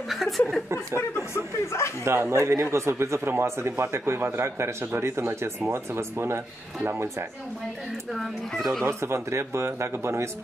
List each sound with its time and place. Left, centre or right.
0.1 s chuckle: centre
0.7 s speech: left
2.0 s speech: right
8.1 s speech: centre
8.8 s speech: right